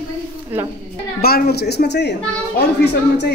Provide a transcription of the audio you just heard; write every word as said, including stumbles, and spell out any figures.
ल। बारबल छ। यसमा चाहिँ अरू फिसहरूमा चाहिँ।